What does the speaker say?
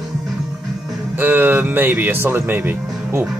Maybe, a solid maybe. Ooh.